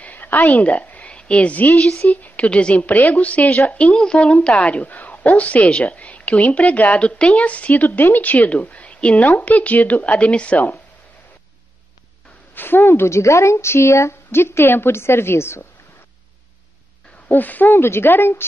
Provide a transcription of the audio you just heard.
Ainda, exige-se que o desemprego seja involuntário, ou seja, que o empregado tenha sido demitido e não pedido a demissão. Fundo de Garantia de Tempo de Serviço. O Fundo de Garantia